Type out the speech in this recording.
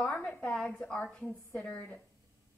Garment bags are considered